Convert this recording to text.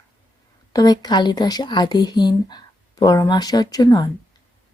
তবে কালিদাস আদিহীন পরমাচার্য নন।